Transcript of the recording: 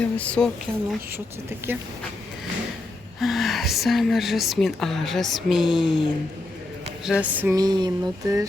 Високе, ну що це таке? Summer жасмін. А, жасмін. Жасмін, ну ти.